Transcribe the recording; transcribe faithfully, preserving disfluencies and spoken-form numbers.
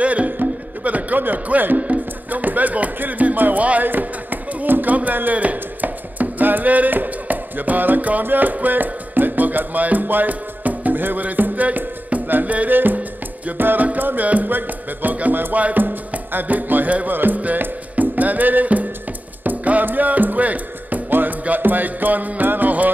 Lady, you better come here quick. Don't bed for killing me, my wife. Who come, landlady? Landlady, you better come here quick. Bed bug got my wife. You here with a stick. Landlady, you better come here quick. Bed bug got my wife and beat my head with a stick. Landlady, come here quick. One got my gun and a